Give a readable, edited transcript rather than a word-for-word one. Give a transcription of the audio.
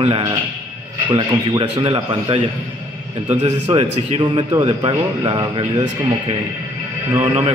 Con la configuración de la pantalla. Entonces eso de exigir un método de pago, la realidad es como que no me